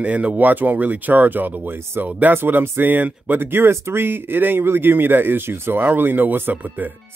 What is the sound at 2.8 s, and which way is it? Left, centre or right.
Speech, right.